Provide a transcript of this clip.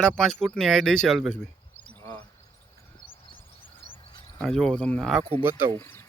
5.5 ફૂટની હાઈટ છે અલ્પેશભાઈ. હા. હા, જુઓ, તમને આખું બતાવું.